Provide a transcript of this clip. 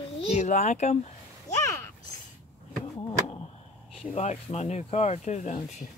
Do you like them? Yes. Oh, she likes my new car too, don't she?